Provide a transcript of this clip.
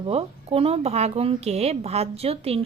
কোনো ভাগ অঙ্কে ভাজ্য 3।